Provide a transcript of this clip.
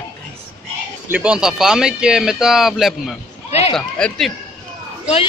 Λοιπόν, θα φάμε και μετά βλέπουμε. Αυτά. Τι.